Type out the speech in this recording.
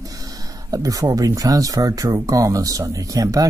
Before being transferred to Gormanston. He came back